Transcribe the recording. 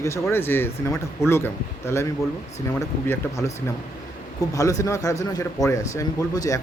জিজ্ঞাসা করে যে সিনেমাটা হলো কেমন, তাহলে আমি বলব সিনেমাটা খুবই একটা ভালো সিনেমা। খুব ভালো সিনেমা, খারাপ সিনেমা সেটা পরে আসছে। আমি বলব যে।